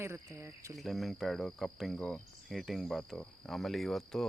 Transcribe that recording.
ಇರುತ್ತೆ actually. Slimming pad, cupping, heating bath. ಆಮೇಲೆ ಇವತ್ತು.